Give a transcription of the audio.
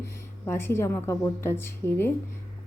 বাসি জামা কাপড়টা ছেড়ে।